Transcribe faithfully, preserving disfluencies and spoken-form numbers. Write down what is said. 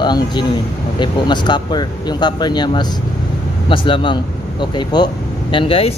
Ang genuine. Okay po, mas copper. Yung copper niya mas mas lamang. Okay po. Yan guys.